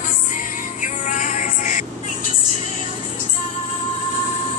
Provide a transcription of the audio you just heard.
In your eyes, just till you die.